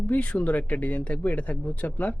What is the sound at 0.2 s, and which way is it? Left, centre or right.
Speech, left.